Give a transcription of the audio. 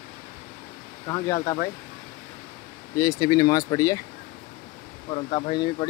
कहाँ गया अल्ताफ भाई? ये इसने भी नमाज़ पढ़ी है और अल्ताफ भाई ने भी पढ़ी।